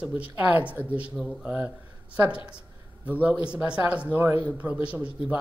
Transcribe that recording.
Which adds additional subjects. V'lo issa basachas, nor a prohibition which